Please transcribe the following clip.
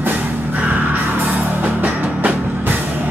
(no speech)